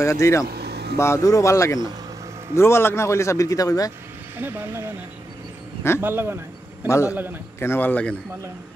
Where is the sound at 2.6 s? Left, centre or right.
Left.